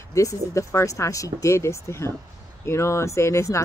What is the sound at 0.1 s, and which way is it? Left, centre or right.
Speech, left.